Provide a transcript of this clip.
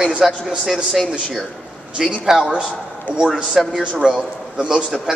Is actually going to stay the same this year. J.D. Powers awarded us 7 years in a row the most dependable.